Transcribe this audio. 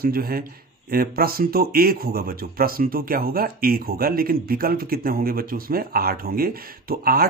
जो है प्रश्न तो एक होगा बच्चों, प्रश्न तो क्या होगा, एक होगा, लेकिन विकल्प कितने होंगे बच्चों उसमें 8 होंगे। तो 8।